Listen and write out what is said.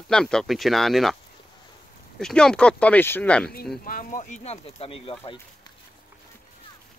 Nem tudok mit csinálni, na. És nyomkodtam, és nem. Már ma így nem tettem még le a fejét.